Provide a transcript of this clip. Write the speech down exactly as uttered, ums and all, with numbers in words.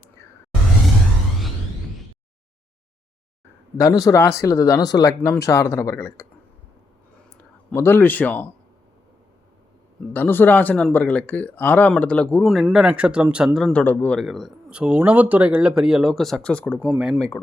தனுசு ராசி அல்லது தனுசு லக்னம் சார்ந்த நபர்களுக்கு முதல் விஷயம், தனுசு ராசி நண்பர்களுக்கு ஆறாம் இடத்துல குரு நின்ற நட்சத்திரம் சந்திரன் தொடர்பு வருகிறது. ஸோ உணவுத்துறைகளில் பெரிய அளவுக்கு சக்ஸஸ் கொடுக்கும், மேன்மை கொடுக்கும்.